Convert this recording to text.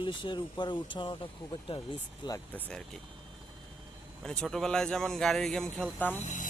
40-এর উপরে উঠানোটা খুব একটা রিস্ক লাগতেছে আর কি। মানে ছোটবেলায় যেমন গাড়ির গেম খেলতাম,